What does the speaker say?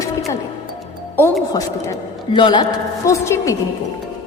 হসপিটালে। ওম হসপিটাল, ললাট, পশ্চিম মেদিনীপুর।